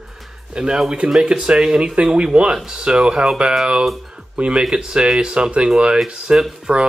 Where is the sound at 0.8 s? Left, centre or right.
Right.